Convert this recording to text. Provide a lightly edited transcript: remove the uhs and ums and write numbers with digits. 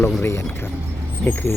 โรงเรียนครับ นี่คือ